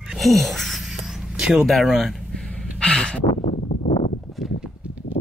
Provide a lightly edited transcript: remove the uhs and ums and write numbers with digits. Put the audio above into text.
Oh, killed that run.